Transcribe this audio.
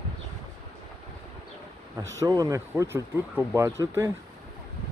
А що вони хочуть тут побачити?